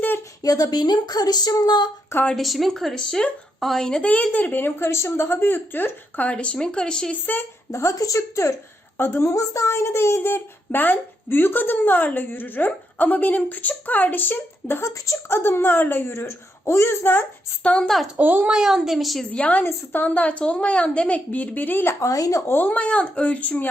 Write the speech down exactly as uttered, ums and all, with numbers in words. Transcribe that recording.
Ya da benim karışımla kardeşimin karışı aynı değildir. Benim karışım daha büyüktür. Kardeşimin karışı ise daha küçüktür. Adımımız da aynı değildir. Ben büyük adımlarla yürürüm ama benim küçük kardeşim daha küçük adımlarla yürür. O yüzden standart olmayan demişiz. Yani standart olmayan demek birbiriyle aynı olmayan ölçüm.